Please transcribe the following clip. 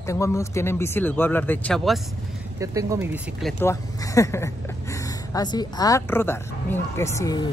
Tengo amigos que tienen bici, les voy a hablar de chaguas. Ya tengo mi bicicleta. Así, a rodar. Miren que si.